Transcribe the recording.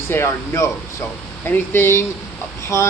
Say our nose. So anything, a punch.